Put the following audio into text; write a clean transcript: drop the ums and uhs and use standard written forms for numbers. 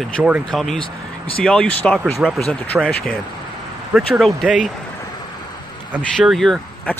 And Jordan Cummies. You see, all you stalkers represent the trash can. Richard O'Day, I'm sure your ex.